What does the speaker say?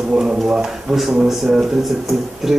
Соборна була, висловилися 33.